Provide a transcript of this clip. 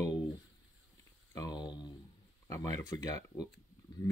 I might have forgot.